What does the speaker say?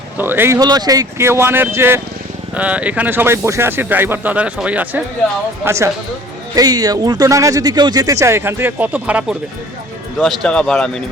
তো এই হলো সেই K1-এর যে এখানে সবাই বসে আছে, ড্রাইভার দাদারা সবাই আছে। আচ্ছা, এই উল্টোডাঙা যদি কেউ যেতে চায় এখান থেকে কত ভাড়া পড়বে? 10 টাকা ভাড়া মিনিমাম।